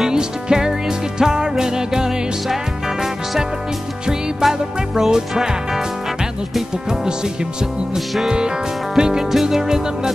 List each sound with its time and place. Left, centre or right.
0.0 s music: centre
4.4 s music: centre
7.9 s music: centre